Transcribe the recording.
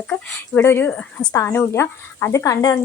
ഇവിടെ ഒരു സ്ഥാനവുമില്ല. അത് കണ്ട്.